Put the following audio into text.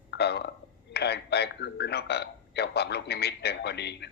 ก็ถ้าไปคือไปนอกก็จะฝังลูกนิมิตแต่พอดีนะ